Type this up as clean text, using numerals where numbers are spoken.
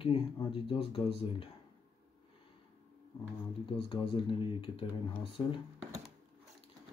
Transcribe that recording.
Adidas Gazelle։ Adidas Gazelle-ները եկե տեղ են հասել։